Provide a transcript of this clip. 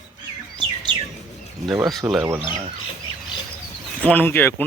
જબર શું લાવે બનાવે? કોણ શું કહેવાય?